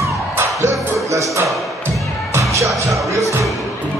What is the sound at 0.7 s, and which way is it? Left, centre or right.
Music, right.